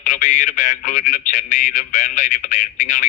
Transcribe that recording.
എത്ര പേര് ബാംഗ്ലൂരിലും ചെന്നൈയിലും വേണ്ട, ഇനിയിപ്പോ നഴ്സിംഗ് ആണെങ്കിൽ.